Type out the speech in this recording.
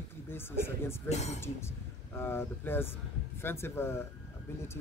Weekly basis against very good teams. The players' defensive ability.